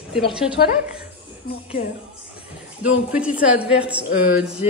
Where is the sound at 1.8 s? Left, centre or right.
Left.